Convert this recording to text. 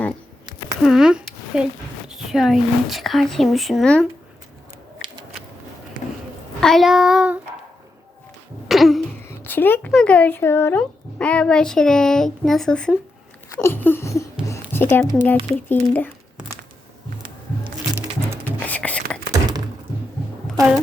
Hı. Şöyle çıkartayım şunu. Alo. Çilek mi görüşüyorum? Merhaba Çilek. Nasılsın? Şaka yaptım, gerçek değildi. Kış kış kış. Pardon.